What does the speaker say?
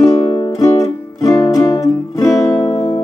(no speech)